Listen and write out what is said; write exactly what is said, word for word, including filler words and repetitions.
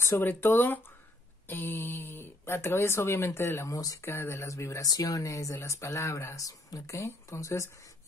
Sobre todo eh, a través obviamente de la música, de las vibraciones, de las palabras, ¿ok? Entonces,